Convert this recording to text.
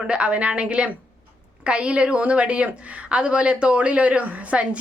അവനാണെങ്കിലും കയ്യിലൊരു ഊന്നുവടിയും അതുപോലെ തോളിലൊരു സഞ്ചി.